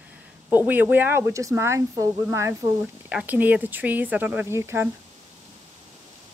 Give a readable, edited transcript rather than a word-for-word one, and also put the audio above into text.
But we're just mindful. We're mindful. I can hear the trees. I don't know if you can.